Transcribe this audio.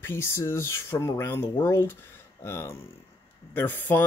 Pieces from around the world. They're fun.